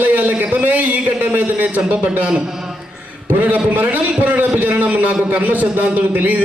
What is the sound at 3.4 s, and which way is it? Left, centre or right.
A man's voice, right.